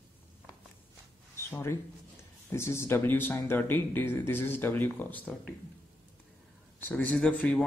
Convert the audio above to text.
Sorry, this is W sin 30, this is W cos 30. So this is the free